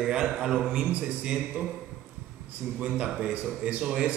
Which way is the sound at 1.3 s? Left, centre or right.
Centre.